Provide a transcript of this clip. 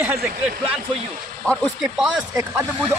Has a great plan for you. और उसके पास एक अद्भुत।